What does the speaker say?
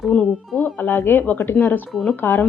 Spoon ఉప్పు, అలాగే 1.5 spoon కారం.